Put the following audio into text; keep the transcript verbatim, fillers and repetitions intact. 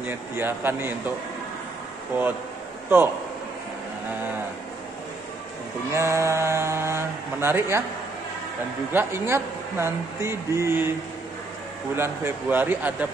Menyediakan nih untuk foto. Nah, tentunya menarik ya. Dan juga ingat nanti di bulan Februari ada.